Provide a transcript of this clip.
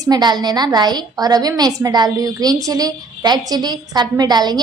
इसमें डाल देना राई। और अभी मैं इसमें डाल रही हूँ green chilli, red chilli, साथ में डालेंगे।